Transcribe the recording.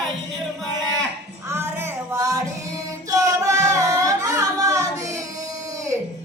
निर्मळ. अरे वाडीच्या वनामधी.